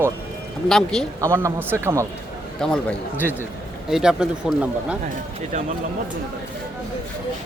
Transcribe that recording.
আপনার নাম কি? আমার নাম হচ্ছে কামাল। কামাল ভাই। জি জি। এইটা আপনাদের ফোন নাম্বার না? হ্যাঁ, এটা আমার নম্বর।